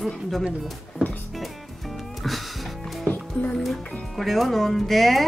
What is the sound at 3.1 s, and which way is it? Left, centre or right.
Music, left.